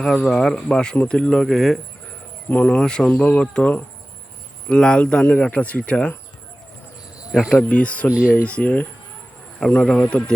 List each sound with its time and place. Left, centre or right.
0.0 s a man's voice: centre
2.5 s a man's voice: centre
7.3 s speech: centre
7.5 s a man's voice: centre
9.6 s a man's voice: centre